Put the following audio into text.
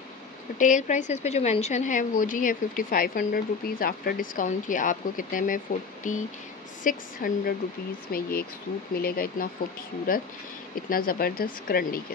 Retail price इस पे जो मेंशन है वो जी है 5500 rupees. After discount ये आपको कितने में, 4600 रुपीज़ में ये एक सूट मिलेगा, इतना खूबसूरत, इतना ज़बरदस्त करंडी के।